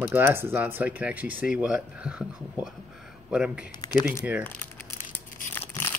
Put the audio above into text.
My glasses on so I can actually see what I'm getting here.